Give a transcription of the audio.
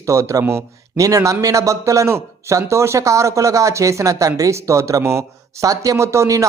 స్తోత్రము. నిన్ను నమ్మిన భక్తులను సంతోషకారకులుగా చేసిన తండ్రి స్తోత్రము. సత్యముతో నిన్ను